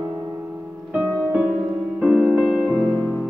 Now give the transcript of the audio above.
(no speech)